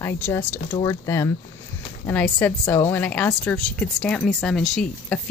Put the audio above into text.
I just adored them, and I said so, and I asked her if she could stamp me some, and she a